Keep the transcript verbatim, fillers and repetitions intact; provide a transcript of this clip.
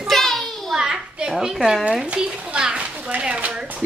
Black. They Okay. painted teeth black, whatever.